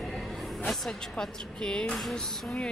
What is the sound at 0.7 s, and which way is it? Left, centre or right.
Speech, centre.